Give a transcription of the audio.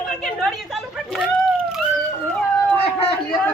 નળિયું ચાલુ કરી.